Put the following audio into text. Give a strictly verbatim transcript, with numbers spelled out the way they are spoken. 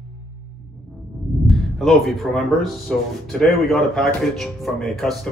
Hello V Pro members. So today we got a package from a customer.